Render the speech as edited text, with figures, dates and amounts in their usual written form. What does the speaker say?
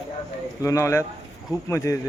लोणावळ्यात खूप मजा येते.